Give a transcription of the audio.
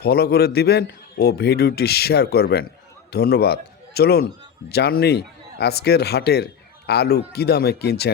Follow করে দিবেন ও ভিডিওটি শেয়ার করবেন। ধন্যবাদ। চলুন জানি আজকের হাটের আলু কী দামে কিনছেন।